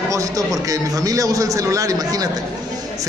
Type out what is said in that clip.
Propósito, porque mi familia usa el celular, imagínate.